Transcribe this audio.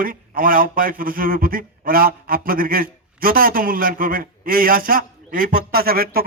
আমার আহ্বায়ক সদস্যদের প্রতি ওরা আপনাদেরকে যথাযথ মূল্যায়ন করবেন, এই আশা, এই প্রত্যাশা ব্যক্ত।